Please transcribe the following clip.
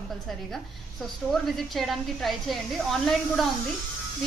కంపల్సరీగా. So store visit చేయడానికి try చేయండి. ఆన్లైన్ కూడా ఉంది.